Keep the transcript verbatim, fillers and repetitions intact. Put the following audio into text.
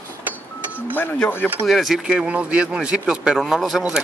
Bueno, yo, yo pudiera decir que unos diez municipios, pero no los hemos dejado.